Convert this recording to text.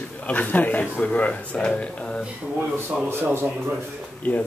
I mean, they we were so. All your solar cells on the roof. Yeah.